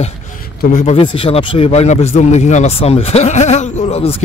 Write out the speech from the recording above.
To my chyba więcej siana przejebali na bezdomnych i na nas samych. Kurwa, bez.